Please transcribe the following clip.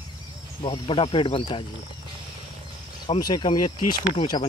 बहुत बड़ा पेड़ बनता है जी, कम से कम ये 30 फुट ऊंचा बन।